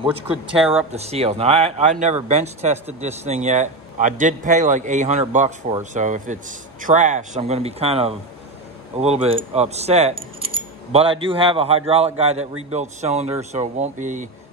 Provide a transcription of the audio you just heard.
Which could tear up the seals. Now, I never bench tested this thing yet. I did pay like 800 bucks for it, so if it's trash, I'm gonna be kind of a little bit upset. But I do have a hydraulic guy that rebuilds cylinders, so it won't be